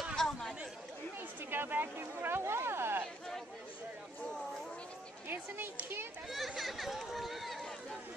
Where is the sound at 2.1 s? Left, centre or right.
Right.